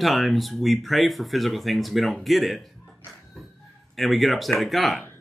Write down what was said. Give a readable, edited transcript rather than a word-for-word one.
Sometimes we pray for physical things and we don't get it, and we get upset at God.